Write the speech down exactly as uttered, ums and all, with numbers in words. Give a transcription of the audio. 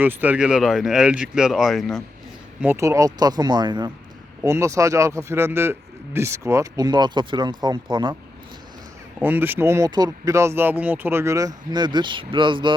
Göstergeler aynı, elcikler aynı. Motor alt takım aynı. Onda sadece arka frende disk var. Bunda arka fren kampana. Onun dışında o motor biraz daha bu motora göre nedir? Biraz daha.